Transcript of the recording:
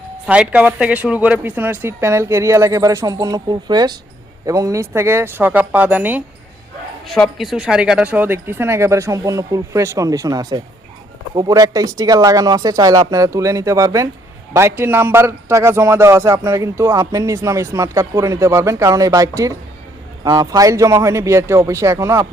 Side cover থেকে শুরু করে পিছনের সিট প্যানেল কেরিয়াল একেবারে সম্পূর্ণ ফুল ফ্রেশ এবং নিচ থেকে সকাপ পাদানি সব কিছু শাড়ি কাটা সহ দেখতেছেন, একেবারে সম্পূর্ণ ফুল ফ্রেশ কন্ডিশনে আছে। উপরে একটা স্টিকার লাগানো আছে, চাইলে আপনারা তুলে নিতে পারবেন। বাইকটির নাম্বার টাকা জমা দেওয়া আছে, আপনারা কিন্তু আপনার নিজ নামে স্মার্ট কার্ড করে নিতে পারবেন, কারণ এই বাইকটির ফাইল জমা হয়নি বিআরটি অফিসে এখনও।